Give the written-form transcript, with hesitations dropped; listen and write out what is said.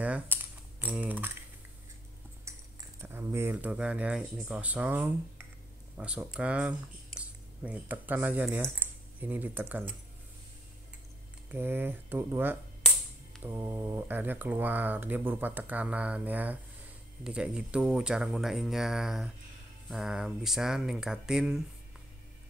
Ya. Nih, kita ambil tuh kan ya, ini kosong, masukkan, nih tekan aja nih ya, ini ditekan. Oke, tuh dua, tuh airnya keluar, dia berupa tekanan ya. Jadi kayak gitu cara gunainnya. Nah, bisa ningkatin.